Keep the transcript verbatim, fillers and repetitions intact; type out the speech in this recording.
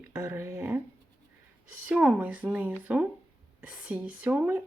ре, сьомий знизу, сі сьомий.